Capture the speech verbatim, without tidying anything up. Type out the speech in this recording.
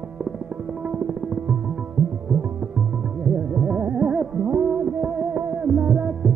भागे नरक।